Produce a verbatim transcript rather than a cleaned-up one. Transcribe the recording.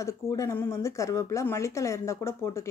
அது கூட நம்ம வந்து கருவேப்பிலை, மல்லித்தழை இருந்தால் கூட போட்டுக்கலாம்.